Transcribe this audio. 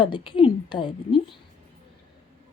ಅದಕ್ಕೆ ಹಿಂಡ್ತಾ ಇದ್ದೀನಿ.